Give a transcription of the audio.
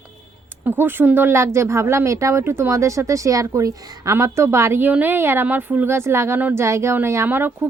খুব সুন্দর লাগছে। ভাবলাম এটাও একটু তোমাদের সাথে শেয়ার করি। আমার তো বাড়িও নেই আর আমার ফুল গাছ লাগানোর জায়গাও নেই। আমারও খুব।